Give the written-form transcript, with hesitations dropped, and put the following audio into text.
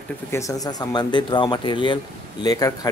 Electrification से संबंधित raw material लेकर।